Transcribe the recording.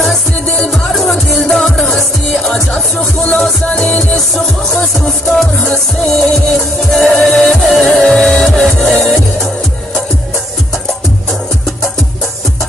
هستی، دلبر و دلدار هستی، عجب شوخ و نازنین، سخ و خوش گفتار هستی.